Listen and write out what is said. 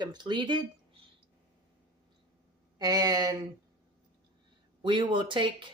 Completed, and we will take